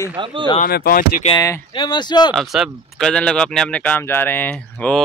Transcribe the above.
गांव में पहुंच चुके हैं। अब सब कजन लोग अपने अपने काम जा रहे हैं। वो।